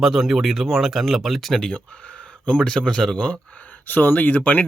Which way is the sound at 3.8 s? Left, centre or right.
Left.